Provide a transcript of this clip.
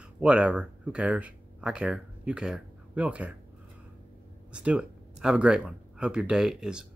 Whatever. Who cares? I care. You care. We all care. Let's do it. Have a great one. Hope your day is